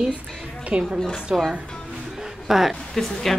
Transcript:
Came from the store. But this is